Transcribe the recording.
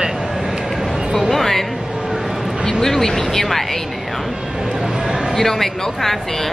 For one, you literally be MIA now. You don't make no content.